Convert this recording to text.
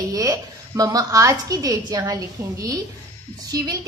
ये मम्मा आज की डेट यहाँ लिखेंगी। She will.